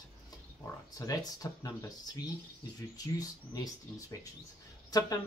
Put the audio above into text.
All right, so that's tip number 3, is reduce nest inspections. Tip number